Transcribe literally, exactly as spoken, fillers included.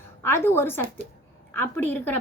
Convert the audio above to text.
அது ஒரு சத்து. அப்படி இருக்கிற.